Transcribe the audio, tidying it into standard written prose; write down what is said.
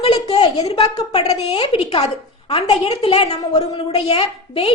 உங்களுக்கு எதிர்பார்க்கப்படுறதே பிடிக்காது. அந்த இடத்துல நம்ம ஒருவங்களுடைய வெயிட்.